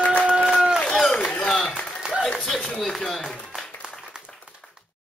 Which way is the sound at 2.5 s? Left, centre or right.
Centre.